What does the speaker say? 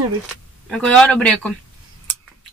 Jako jo, dobrý, jako.